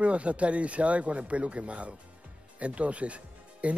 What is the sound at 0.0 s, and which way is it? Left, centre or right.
Speech, right.